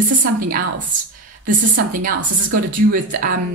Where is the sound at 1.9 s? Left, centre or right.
Right.